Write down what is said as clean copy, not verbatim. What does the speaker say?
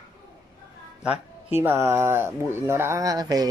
Đấy, khi mà bụi nó đã về.